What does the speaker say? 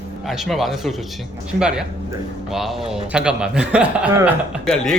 아, 신발 많을수록 좋지. 신발이야? 네. Wow. 잠깐만. 그러니까.